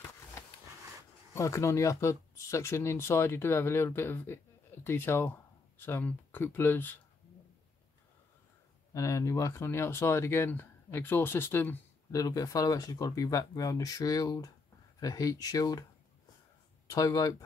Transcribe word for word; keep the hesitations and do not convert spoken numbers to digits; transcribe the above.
Working on the upper section inside, you do have a little bit of detail, some cupolas, and then you're working on the outside again. Exhaust system, a little bit of follow, actually got to be wrapped around the shield, the heat shield, tow rope.